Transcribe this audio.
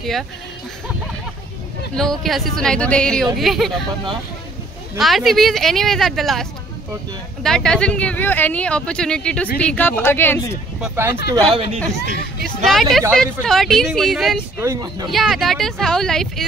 है। लोगों की हंसी सुनाई तो दे ही रही होगी। RCB is anyways at the last. Okay. That doesn't give you any opportunity to speak up against. For fans to have any this thing. That is since 13 seasons. Going on. Yeah, that is how life is.